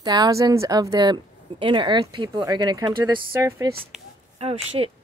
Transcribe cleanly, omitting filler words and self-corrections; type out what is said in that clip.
Thousands of the inner earth people are going to come to the surface. Oh shit.